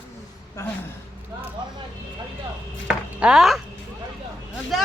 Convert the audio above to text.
হ্যাঁ।